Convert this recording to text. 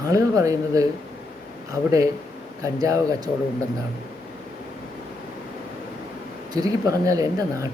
ആളുകൾ പറയുന്നത് അവിടെ കഞ്ചാവ് കച്ചവടം ഉണ്ടെന്നാണ്. ചുരുക്കി പറഞ്ഞാൽ എന്റെ നാട്ടിൽ.